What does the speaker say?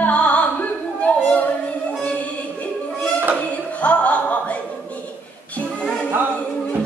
남도니 밤이.